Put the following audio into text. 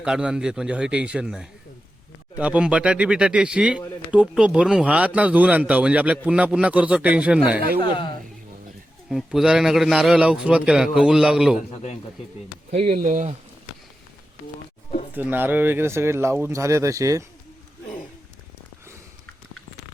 काढून आणली आहेत, म्हणजे हय टेन्शन नाही. तर आपण बटाटी बिटाटी अशी टोप टोप भरून व्हाळात धुवून आणतो, म्हणजे आपल्या पुन्हा पुन्हा करूचं टेन्शन नाही. मग पुजाऱ्यांकडे नारळ लावूक सुरुवात केला, कौल लागलो. खंय गेलो? तर नारळ वगैरे सगळे लावून झाले तसे.